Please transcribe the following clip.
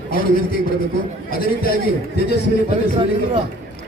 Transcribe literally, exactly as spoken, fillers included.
ಅವರು ವೇದಿಕೆಗೆ ಬರಬೇಕು. ಅದೇ ರೀತಿಯಾಗಿ ತೇಜಸ್ವಿನಿ ತಂದೆ ಶಿವಲಿಂಗಪ್ಪ.